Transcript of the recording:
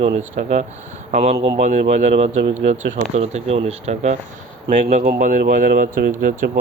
19 টাকা। আমান কোম্পানির ব্রয়লারের বাচ্চা বিক্রি হচ্ছে 17 থেকে 19 টাকা। মেঘনা কোম্পানির ব্রয়লারের বাচ্চা বিক্রি হচ্ছে।